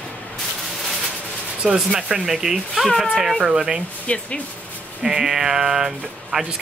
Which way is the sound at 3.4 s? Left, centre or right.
Right.